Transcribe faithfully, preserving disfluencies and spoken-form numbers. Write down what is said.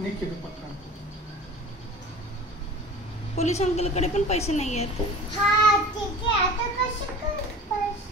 Police अंकलकडे पण पैसे नाही आहेत. हा, ठीक आहे. आता कसं कर?